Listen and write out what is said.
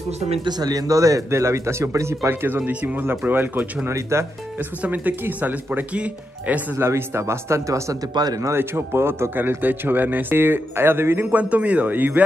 Justamente saliendo de la habitación principal, que es donde hicimos la prueba del colchón ahorita, es justamente aquí, sales por aquí, esta es la vista, bastante, bastante padre, ¿no? De hecho, puedo tocar el techo, vean esto. Adivinen cuánto mido y vean.